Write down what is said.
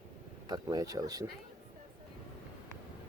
Takmaya çalışın.